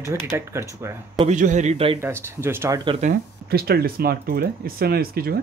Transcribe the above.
जो है डिटेक्ट कर चुका है। तो अभी जो है read write test जो स्टार्ट करते हैं। Crystal DiskMark tool है, इससे मैं इसकी जो है।